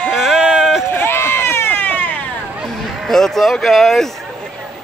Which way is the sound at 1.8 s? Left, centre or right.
Left.